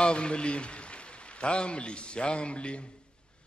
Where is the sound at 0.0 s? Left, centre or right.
Left.